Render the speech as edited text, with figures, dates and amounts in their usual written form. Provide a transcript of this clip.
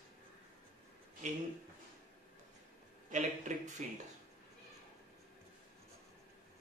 In electric field.